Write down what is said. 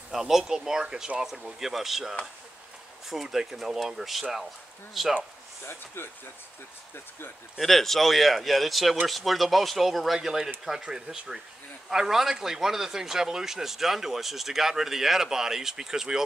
Local markets often will give us food they can no longer sell. So that's good. That's good. It is. Oh yeah, yeah. It's we're the most overregulated country in history. Yeah. Ironically, one of the things evolution has done to us is to got rid of the antibodies because we